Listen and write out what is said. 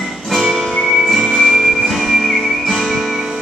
(no speech)